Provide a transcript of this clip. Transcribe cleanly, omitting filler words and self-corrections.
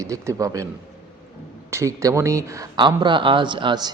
দেখতে পাবেন। ঠিক তেমনি আমরা আজ আছি।